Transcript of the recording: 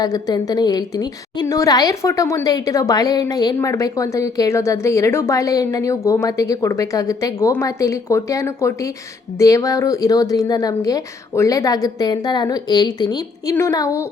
ಆಗುತ್ತೆ ಅಂತಲೇ ಹೇಳ್ತೀನಿ. ಇನ್ನು ರಾಯರ್ ಫೋಟೋ ಮುಂದೆ ಇಟ್ಟಿರೋ ಬಾಳೆಹಣ್ಣ ಏನು ಮಾಡಬೇಕು ಅಂತ ನೀವು ಕೇಳೋದಾದರೆ, ಎರಡು ಬಾಳೆಹಣ್ಣ ನೀವು ಗೋಮಾತೆಗೆ ಕೊಡಬೇಕಾಗುತ್ತೆ. ಗೋಮಾತೆಯಲ್ಲಿ ಕೋಟ್ಯಾನುಕೋಟಿ ದೇವರು ಇರೋದ್ರಿಂದ ನಮಗೆ ಒಳ್ಳೇದಾಗುತ್ತೆ ಅಂತ ನಾನು ಹೇಳ್ತೀನಿ. ಇನ್ನು ನಾವು.